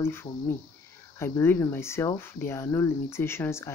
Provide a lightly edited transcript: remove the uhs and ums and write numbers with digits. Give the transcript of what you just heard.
For me. I believe in myself. There are no limitations. I.